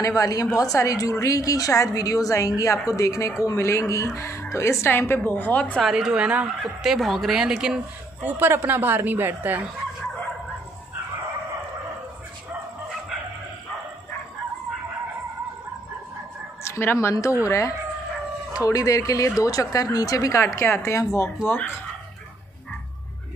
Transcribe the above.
आने वाली हैं, बहुत सारी ज्वेलरी की शायद वीडियोस आएंगी, आपको देखने को मिलेंगी। तो इस टाइम पे बहुत सारे जो है ना कुत्ते भौंक रहे हैं, लेकिन ऊपर अपना बाहर नहीं बैठता है। मेरा मन तो हो रहा है थोड़ी देर के लिए दो चक्कर नीचे भी काट के आते हैं, वॉक वॉक।